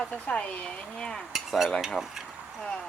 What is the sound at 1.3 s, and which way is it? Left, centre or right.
Cutlery, centre.